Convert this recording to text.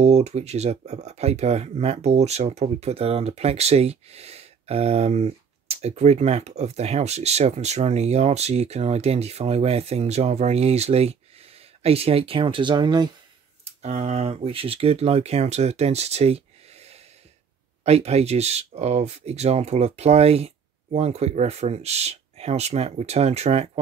Board, which is a paper map board, so I'll probably put that under plexi. A grid map of the house itself and surrounding yard, so you can identify where things are very easily. 88 counters only, which is good, low counter density. 8 pages of example of play, one quick reference, house map with turn track,